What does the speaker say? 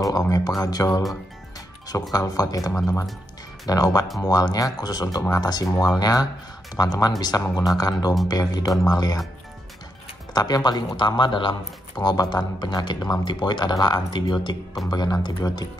Omeprazole, sucralfate ya teman-teman. Dan obat mualnya, khusus untuk mengatasi mualnya, teman-teman bisa menggunakan domperidon maleat. Tetapi yang paling utama dalam pengobatan penyakit demam tifoid adalah antibiotik, pemberian antibiotik.